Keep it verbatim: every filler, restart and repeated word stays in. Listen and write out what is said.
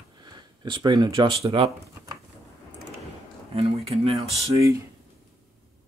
It's been adjusted up and we can now see.